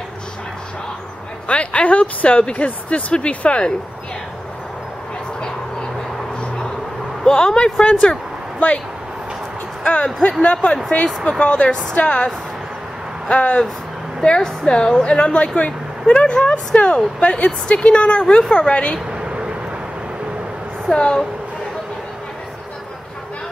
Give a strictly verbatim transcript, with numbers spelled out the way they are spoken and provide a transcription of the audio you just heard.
I'm shocked. I, I hope so, because this would be fun. Yeah. I just can't believe it. I'm shocked. Well, all my friends are, like, um, putting up on Facebook all their stuff of their snow, and I'm like going, we don't have snow, but it's sticking on our roof already. So.